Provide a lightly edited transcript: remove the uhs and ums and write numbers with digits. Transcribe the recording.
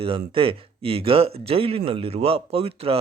ಈಗ ಜೈಲಿನಲ್ಲಿರುವ ಪವಿತ್ರ.